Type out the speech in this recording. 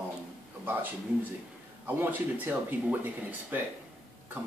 About your music. I want you to tell people what they can expect.